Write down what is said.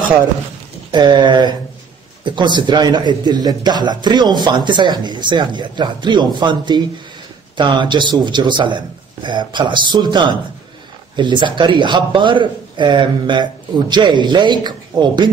L-aħħar ikkonsidrajna d-daħla trionfanti, sejjaħni, d-daħla trionfanti ta' Ġesù f'Ġerusalem bħala s-sultan illi Zakkarija ħabbar u ġej lejk o.